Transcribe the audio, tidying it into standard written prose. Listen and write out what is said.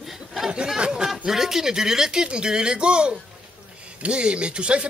Nou lé ki, nou dé lé ki, nou dé lé légo. Mé tousa i fé